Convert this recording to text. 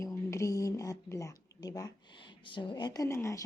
Yung green at black, 'di ba? So, eto na nga siya.